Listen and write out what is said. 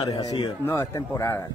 Así. No, es temporada.